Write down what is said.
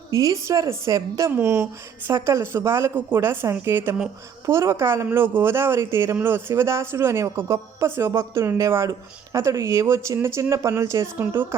ఈశ్వర శబ్దము సకల శుభాలకు కూడా సంకేతము. పూర్వకాలంలో గోదావరి తీరంలో శివదాసుడు అనే ఒక గొప్ప శివభక్తుడు ఉండేవాడు. అతడు ఏవో చిన్న చిన్న పనులు చేసుకుంటూ.